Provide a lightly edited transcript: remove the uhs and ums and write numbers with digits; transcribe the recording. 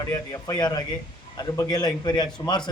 ಮಾಡಿ ಅದು FIR ಆಗಿ ಅದ್ರ ಬಗ್ಗೆ ಎಲ್ಲ ಎಂಕ್ವೈರಿ ಆಗಿ ಸುಮಾರು.